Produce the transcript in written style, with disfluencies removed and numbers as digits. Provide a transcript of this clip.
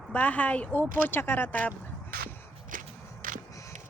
Bahay, upo tsaka ratab.